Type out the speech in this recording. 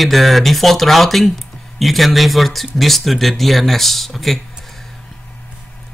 The default routing, you can revert this to the DNS. Okay.